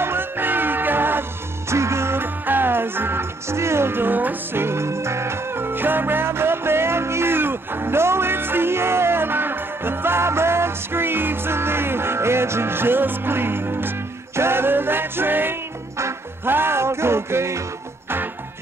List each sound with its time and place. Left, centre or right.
0.0 s music: right
1.7 s music: right
4.6 s music: right